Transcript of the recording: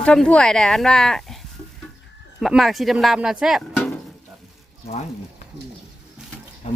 ชมถ้วยแต่อันว่า หมากสีดำๆน่ะแซ่บ หวาน